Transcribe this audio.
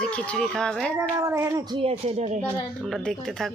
খিচুড়ি খাওয়াবে, তোমরা দেখতে থাকো।